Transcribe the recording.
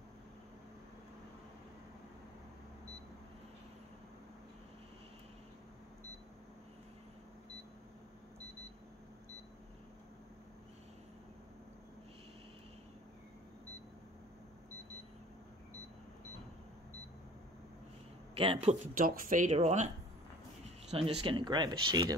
Going to put the dock feeder on it. So I'm just going to grab a sheet of